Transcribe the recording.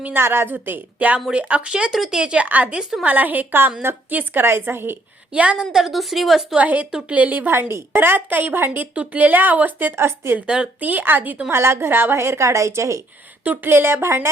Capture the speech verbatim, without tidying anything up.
नाराज होते. त्यामुळे अक्षय तृतीयेच्या आधीच तुम्हाला हे काम नक्कीच करायचं आहे. यानंतर दुसरी वस्तू आहे तुटलेली भांडी. घरात काही भांडी तुटलेल्या अवस्थेत असतील तर ती आधी तुम्हाला घराबाहेर काढायची आहे. तुटलेल्या भांड्या.